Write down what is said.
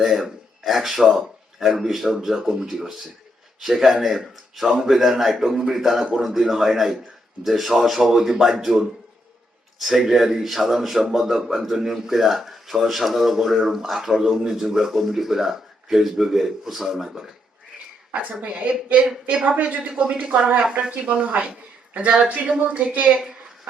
101 20 committee করছে। সেখানে সংবিধান নাই, টঙ্গিবাড়ি থানা কোনো দিন হয় নাই যে সহসভাপতি 22 জন, সেক্রেটারি, সাধারণ সম্পাদক একজন নিয়োগ করে সহ সাধারণ করে 18 জন 19 জন করে কমিটি করে ফেসবুকে প্রচারণা করে। আচ্ছা ভাইয়া, এভাবে যদি কমিটি করা হয় আপনার কি মনে হয় যারা তৃণমূল থেকে